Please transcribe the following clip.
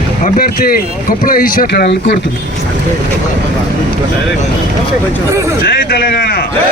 అభ్యర్థి కొప్పుల ఈశ్వర్ కోరుతున్నాను. జై తెలంగాణ.